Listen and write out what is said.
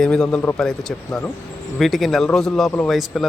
800 రూపాయలు అయితే చెప్తున్నాను. వీటికి నెల రోజుల లోపల వయసు పిల్లలు.